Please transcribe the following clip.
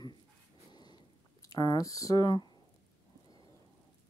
As.